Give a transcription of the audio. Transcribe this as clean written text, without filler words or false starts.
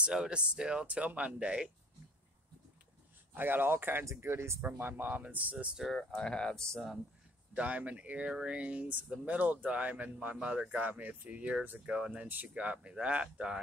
Minnesota still till Monday. I got all kinds of goodies from my mom and sister. I have some diamond earrings. The middle diamond my mother got me a few years ago, and then she got me that diamond.